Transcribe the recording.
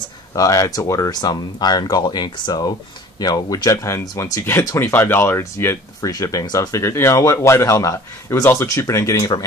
I had to order some Iron Gall ink, so, you know, with JetPens, once you get $25, you get free shipping. So I figured, you know what, why the hell not? It was also cheaper than getting it from